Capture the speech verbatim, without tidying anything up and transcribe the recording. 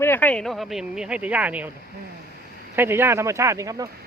ไม่ได้ให้เนาะครับนี่มีให้แต่หญ้านี่ครับ ให้แต่หญ้าธรรมชาตินี่ครับเนาะ